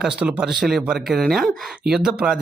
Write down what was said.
దరఖాస్తుల పరిశీలన ప్రక్రియను యుద్ధ.